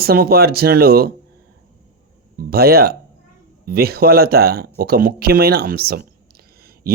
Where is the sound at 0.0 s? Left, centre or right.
Right.